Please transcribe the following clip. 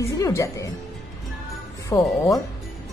Easily उठ जाते हैं। 4।